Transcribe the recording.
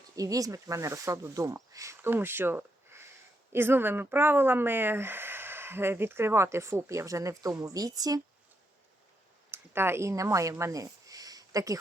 І візьмуть в мене розсаду вдома. Тому що із новими правилами відкривати ФОП я вже не в тому віці. Та і немає в мене таких.